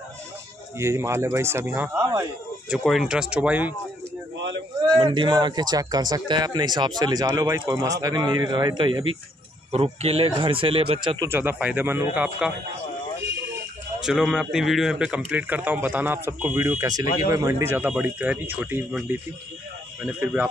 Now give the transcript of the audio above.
यही माल है भाई सब यहाँ। जो कोई इंटरेस्ट हो भाई मंडी में आके चेक कर सकता है, अपने हिसाब से ले जा लो भाई, कोई मसला नहीं। मेरी राय तो ये भी रुक के ले, घर से ले बच्चा तो ज़्यादा फ़ायदेमंद होगा आपका। चलो मैं अपनी वीडियो यहाँ पे कंप्लीट करता हूँ। बताना आप सबको वीडियो कैसी लगी भाई। मंडी ज़्यादा बड़ी तो है नहीं, छोटी मंडी थी, मैंने फिर भी आप।